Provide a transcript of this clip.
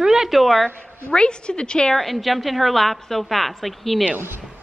Through that door, raced to the chair, and jumped in her lap so fast, like he knew.